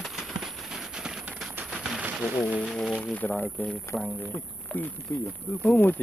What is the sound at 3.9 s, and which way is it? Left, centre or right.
Speech, left.